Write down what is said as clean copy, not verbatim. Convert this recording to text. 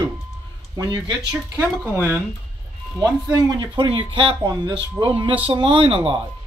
When you get your chemical in, one thing when you're putting your cap on, this will misalign a lot.